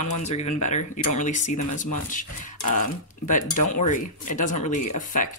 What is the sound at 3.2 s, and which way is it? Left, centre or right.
Speech, left.